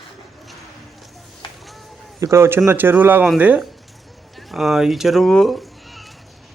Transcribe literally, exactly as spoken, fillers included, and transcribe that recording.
ఇక్కడ ఒక చిన్న చెరువులాగా ఉంది. ఆ, ఈ చెరువు.